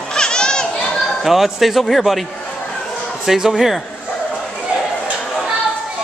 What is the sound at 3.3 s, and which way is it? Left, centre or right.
Speech, centre.